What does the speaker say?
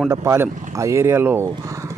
పాలెం ఆ ఏరియాలో.